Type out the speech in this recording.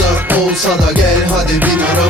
Uzak olsa da gel hadi bin arabama.